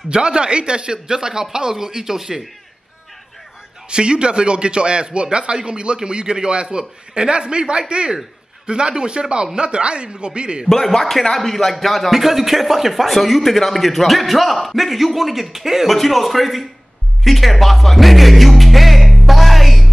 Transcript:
John John ate that shit just like how Paulo's gonna eat your shit. See, you definitely gonna get your ass whooped. That's how you gonna be looking when you getting your ass whooped. And that's me right there. Just not doing shit about nothing. I ain't even gonna be there. But like, why can't I be like John John? Because you can't fucking fight. So you thinking I'm gonna get dropped? Get dropped! Nigga, you gonna get killed. But you know what's crazy? He can't box like nigga, you can't fight.